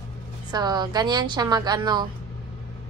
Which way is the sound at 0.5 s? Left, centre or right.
Centre.